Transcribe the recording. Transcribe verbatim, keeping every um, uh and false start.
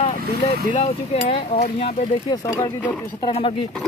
ढीले ढीला हो चुके हैं। और यहाँ पे देखिए सॉकर की जो सत्रह नंबर की।